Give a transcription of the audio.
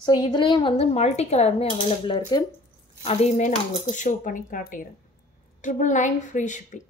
So இதுலேயும் வந்து multi கலருமே அவைலபிளாக இருக்குது. அதையுமே நான் உங்களுக்கு ஷோ பண்ணி காட்டிடுறேன். 999 free shipping.